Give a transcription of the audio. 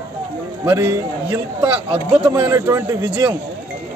మరి ఇంత అద్భుతమైనటువంటి విజయం.